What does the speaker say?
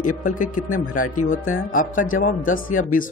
Apple के कितने variety होते हैं? आपका जवाब 10 या 20।